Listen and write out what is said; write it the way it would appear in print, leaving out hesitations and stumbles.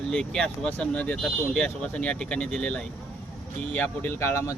लेखी आश्वासन न देता तोंडी आश्वासन या ठिकाणी दिलेलं आहे की यापुढील काळामध्ये.